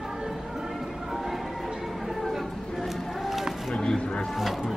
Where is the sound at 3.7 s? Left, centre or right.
Left.